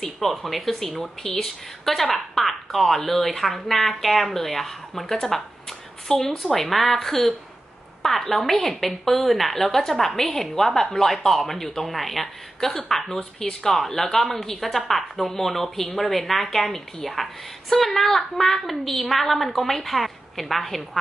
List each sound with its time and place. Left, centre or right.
0.0 s a woman's voice: centre
13.2 s speech: left
13.7 s a woman's voice: centre